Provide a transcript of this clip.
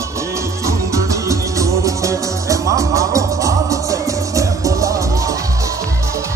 એ ચૂંટણીની જોડ છે, એમાં મારો હાથ છે.